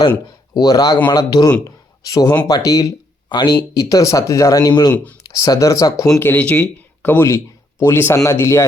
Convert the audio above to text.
व राग मनात धरून सोहम पाटील आणि इतर साथीदारांनी मिळून सदरचा खून केल्याची कबुली पोलिसांना दिली आहे.